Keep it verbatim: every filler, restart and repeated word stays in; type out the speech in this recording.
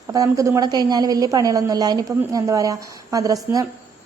അപ്പോൾ നമുക്കിതും കൂടെ കഴിഞ്ഞാൽ വലിയ പണികളൊന്നുമില്ല. അതിനിപ്പം എന്താ പറയുക, മദ്രസിന്ന്.